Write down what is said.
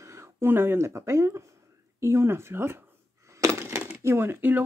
Un avión de papel y una flor. Y bueno, y luego